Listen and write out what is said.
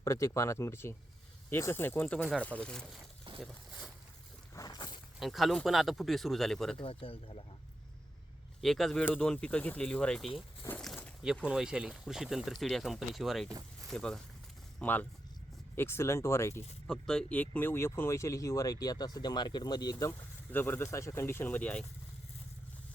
प्रत्येक पानात मिरची. एकच नाही, कोणतं पण झाड पाहता तुम्ही. हे पहा. आणि खालून पण आता फुटवे सुरू झाले परत. फुटवा चालू झाला हा. एकाच बेडो दोन पिकं घेतलेली variety F1 Vaishali, कृषीतंत्र seed या कंपनीची व्हरायटी. हे बघा माल, एक्सलंट व्हरायटी. फक्त एकमेव F1 Vaishali ही व्हरायटी आता सध्या मार्केटमध्ये एकदम जबरदस्त अशा कंडिशनमध्ये आहे.